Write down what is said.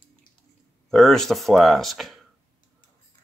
There's the flask.